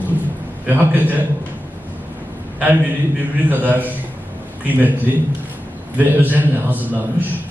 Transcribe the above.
Ve hakikaten her biri birbiri kadar kıymetli ve özenle hazırlanmış.